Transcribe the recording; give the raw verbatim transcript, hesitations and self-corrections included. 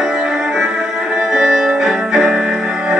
(no speech)